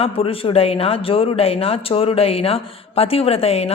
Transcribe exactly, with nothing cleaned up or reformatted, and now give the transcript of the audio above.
పురుషుడైనా, జోరుడైనా, చోరుడైనా, పతివ్రతయైనా.